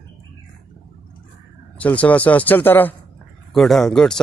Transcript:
चल शाबाश शाबाश, चलता रहा। गुड, हाँ गुड।